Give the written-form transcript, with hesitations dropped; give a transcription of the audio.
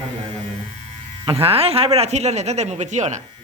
มันหลายวันแล้วนะ มันหายไปอาทิตย์แล้วเนี่ยตั้งแต่มึงไปเที่ยวน่ะ